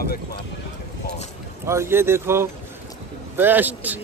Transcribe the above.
और ये देखो बेस्ट।